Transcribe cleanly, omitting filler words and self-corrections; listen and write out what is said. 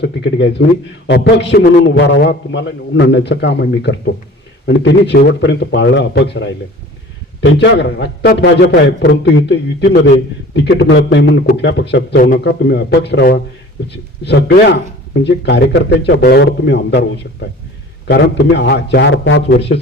Ticket घ्यायचं नाही, अपक्ष म्हणून उभा राहा, तुम्हाला निवडून आणण्याचं काम आम्ही करतो. आणि त्यांनी शेवटपर्यंत पाळलं, अपक्ष राहिले. त्यांच्या रक्तात भाजप आहे, परंतु इथे युतीमध्ये तिकीट मिळत नाही म्हणून कुठल्या पक्षात जाऊ नका, तुम्ही अपक्ष राहा. सगळ्या म्हणजे कार्यकर्त्यांच्या बळावर तुम्ही आमदार होऊ शकताय, कारण तुम्ही 4-5 वर्ष.